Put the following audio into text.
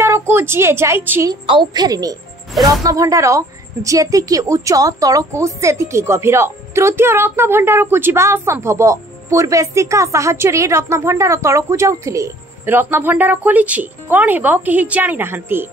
ଭଣ୍ଡାରକୁ ଯିଏ ଯାଇଛି ଆଉ ଫେରିନି। ରତ୍ନଭଣ୍ଡାର ଯେତିକି ଉଚ୍ଚ, ତଳକୁ ସେତିକି ଗଭୀର। ତୃତୀୟ ରତ୍ନଭଣ୍ଡାରକୁ ଯିବା ଅସମ୍ଭବ। ପୂର୍ବେ ଶିକା ସାହାଯ୍ୟରେ ରତ୍ନଭଣ୍ଡାର ତଳକୁ ଯାଉଥିଲେ। ରତ୍ନଭଣ୍ଡାର ଖୋଲିଛି, କଣ ହେବ କେହି ଜାଣିନାହାନ୍ତି।